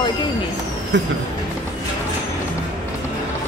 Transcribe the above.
It gave me.